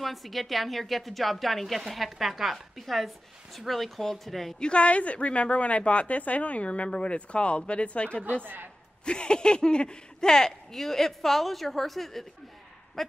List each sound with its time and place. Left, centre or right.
0.0 s a woman's voice: centre
4.6 s a woman's voice: left; by 12.3 s centre